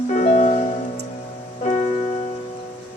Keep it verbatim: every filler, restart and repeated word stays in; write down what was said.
(no speech)